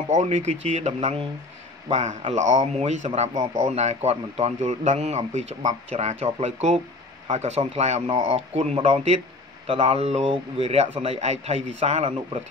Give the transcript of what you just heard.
ប្អូននេះគឺជាដំណឹងបាទល្អមួយសម្រាប់បងប្អូនដែលគាត់មិនទាន់យល់ដឹងអំពីច្បាប់ចរាចរណ៍ផ្លូវគោកហើយក៏សូមថ្លែងអំណរអគុណម្ដងទៀតទៅដល់លោកវីរៈសនីឯកថៃវិសាលអនុប្រ